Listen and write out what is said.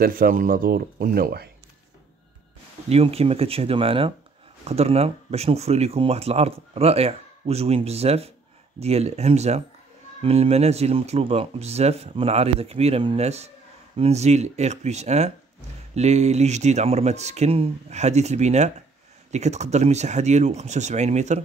مختلفة من الناظور والنواحي. اليوم كما كتشاهدوا معنا قدرنا باش نوفر لكم واحد العرض رائع وزوين بزاف ديال همزة من المنازل المطلوبة بزاف من عريضة كبيرة من الناس، منزل R+1 اللي جديد عمر ما تسكن، حديث البناء، اللي كتقدر المساحة ديالو 75 متر.